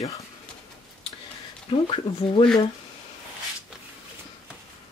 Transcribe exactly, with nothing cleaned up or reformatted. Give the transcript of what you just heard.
Donc voilà.